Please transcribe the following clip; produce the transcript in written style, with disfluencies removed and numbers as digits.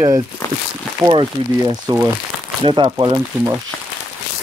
It's 4 3DS, so not a problem too much.